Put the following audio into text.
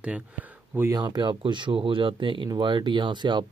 हैं वो यहाँ पे आपको शो हो जाते हैं। इनवाइट यहाँ से आप।